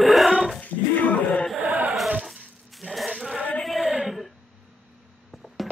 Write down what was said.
You messed up. Let's try again.